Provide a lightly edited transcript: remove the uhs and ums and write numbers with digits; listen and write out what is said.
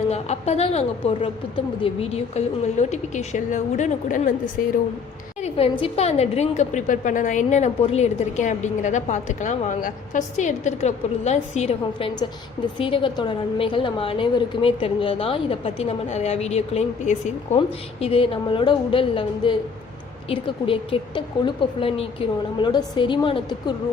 அப்போ தான் நாங்கள் போடுற புத்தம் புதிய வீடியோக்கள் உங்கள் நோட்டிஃபிகேஷனில் உடனுக்குடன் வந்து சேரும். சரி ஃப்ரெண்ட்ஸ், இப்போ அந்த ட்ரிங்கை ப்ரிப்பேர் பண்ண நான் என்னென்ன பொருள் எடுத்திருக்கேன் அப்படிங்கிறத பார்த்துக்கலாம் வாங்க. ஃபஸ்ட்டு எடுத்திருக்கிற பொருள் தான் சீரகம் ஃப்ரெண்ட்ஸ். இந்த சீரகத்தோட நன்மைகள் நம்ம அனைவருக்குமே தெரிஞ்சது தான். இதை பற்றி நம்ம நிறையா வீடியோக்களையும் பேசியிருக்கோம். இது நம்மளோட உடலில் வந்து இருக்கக்கூடிய கெட்ட கொழுப்பை ஃபுல்லாக நீக்கிறோம். நம்மளோட செரிமானத்துக்கு.